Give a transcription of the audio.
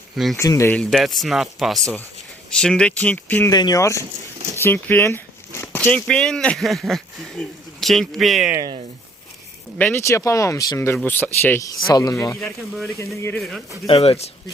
Mümkün değil. That's not possible. Şimdi Kingpin deniyor. Kingpin. Kingpin. Kingpin. Ben hiç yapamamışımdır bu şey salınma. Giderken böyle kendini geri veriyorsun. Evet.